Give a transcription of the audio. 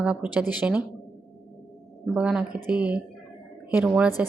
गाणगापूरच्या दिशेने. बघा ना किती हिरवळच आहे.